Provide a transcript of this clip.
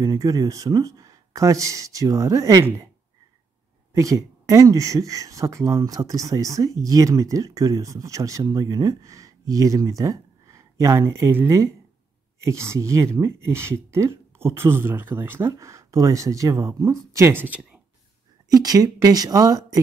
Günü görüyorsunuz. Kaç civarı? 50. Peki en düşük satılan satış sayısı 20'dir. Görüyorsunuz çarşamba günü 20'de. Yani 50 eksi 20 eşittir 30'dur arkadaşlar. Dolayısıyla cevabımız C seçeneği. 2. 5A.